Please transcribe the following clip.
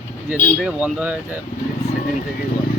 যেদিন থেকে বন্ধ হয়েছে সেদিন থেকেই বন্ধ।